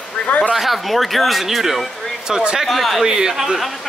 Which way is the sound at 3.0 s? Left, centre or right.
Centre.